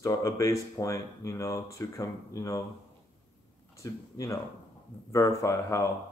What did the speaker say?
A base point, you know, to come, you know, to, you know, verify how.